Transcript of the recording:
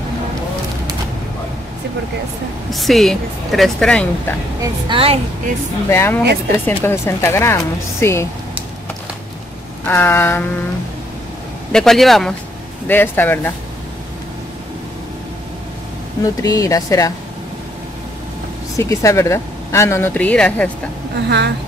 Sí, porque esta. Sí, 3.30. Veamos, es 360 gramos, sí. ¿De cuál llevamos? De esta, ¿verdad? Nutriira será. Sí, quizá, ¿verdad? Ah, no, Nutriira es esta. Ajá.